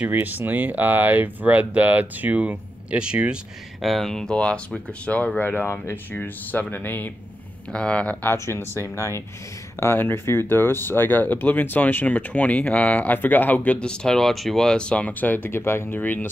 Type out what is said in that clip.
Recently, I've read the two issues, and the last week or so I read issues 7 and 8, actually in the same night, and reviewed those. I got Oblivion Song issue number 20. I forgot how good this title actually was, so I'm excited to get back into reading this.